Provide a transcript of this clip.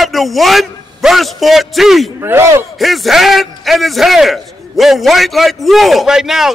Chapter 1, verse 14. His head and his hairs were white like wool. Right now,